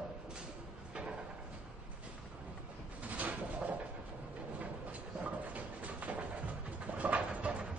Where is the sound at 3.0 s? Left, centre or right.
Right.